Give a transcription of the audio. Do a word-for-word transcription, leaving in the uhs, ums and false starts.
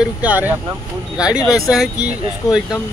रुकते आ रहे हैं। गाड़ी वैसे है कि उसको एकदम।